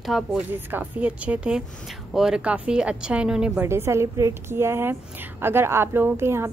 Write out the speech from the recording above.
था, पोजेस काफ़ी अच्छे थे और काफ़ी अच्छा इन्होंने बर्थडे सेलिब्रेट किया है। अगर आप लोगों के यहाँ।